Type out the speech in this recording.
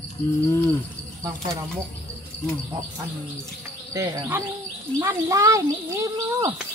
ບັງໄຟລະມົກ ອັນແຕ່ ອັນມັນຫຼາຍນີ້ອີ່ມ.